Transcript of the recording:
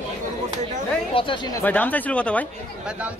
ভাই দাম চাইছিল কত ভাই? দাম।